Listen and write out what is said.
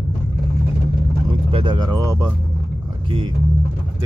Muito pé de agaroba. Aqui.